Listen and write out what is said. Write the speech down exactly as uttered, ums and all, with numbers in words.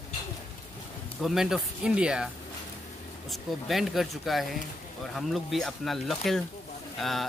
Government of India उसको ban कर चुका है और हम लोग भी अपना लोकल।